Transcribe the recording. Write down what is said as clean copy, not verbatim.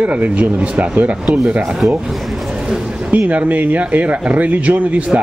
Era religione di Stato, era tollerato. In Armenia era religione di Stato.